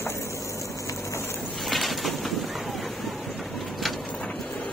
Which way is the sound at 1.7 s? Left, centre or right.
Centre.